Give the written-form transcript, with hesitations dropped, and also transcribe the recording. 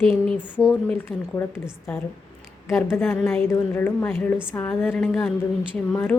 దీన్ని four milk అని కూడా పిలుస్తారు. గర్భధారణ 5వ నెలలో మహిళలు సాధారణంగా అనుభవించే మరో